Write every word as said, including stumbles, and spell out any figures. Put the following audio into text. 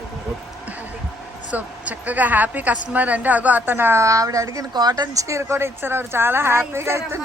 So చక్కగా happy customer అండి. అగో అతను ఆవిడ అడిగిన కాటన్ చీర కూడా ఇచ్చారు. ఆవిడ చాలా హ్యాపీగా అయితే.